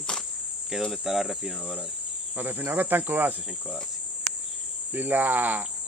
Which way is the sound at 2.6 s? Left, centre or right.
Right.